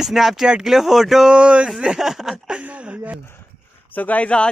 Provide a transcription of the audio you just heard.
Snapchat के लिए photos. So guys आज।